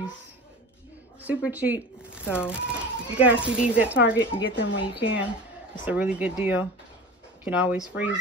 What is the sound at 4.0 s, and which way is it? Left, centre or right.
Speech, left.